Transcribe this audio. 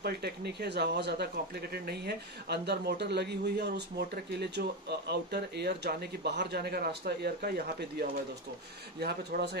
Technique है, बहुत ज़्यादा कॉम्प्लिकेटेड नहीं है। अंदर मोटर लगी हुई है और उस मोटर के लिए जो आउटर एयर जाने की, बाहर जाने का रास्ता एयर का यहाँ पे दिया हुआ है दोस्तों। यहाँ पे थोड़ा सा।